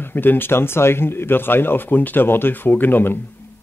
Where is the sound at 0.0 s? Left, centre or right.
Left.